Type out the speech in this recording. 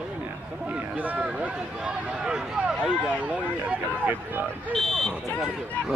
Yeah, you guys got a good club. Oh, thank you.